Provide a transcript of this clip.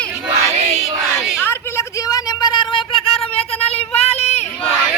ఆర్పీలకు GO number 60 ప్రకారం వేతనాలు ఇవ్వాలి.